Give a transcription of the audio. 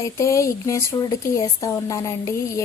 అయితే విఘ్నేశ్వరుడికి వేస్తూ ఉన్నానండి.